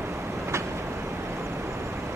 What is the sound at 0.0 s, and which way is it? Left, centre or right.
Vehicle, right.